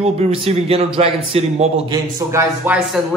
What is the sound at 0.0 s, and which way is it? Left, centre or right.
A man's voice, right.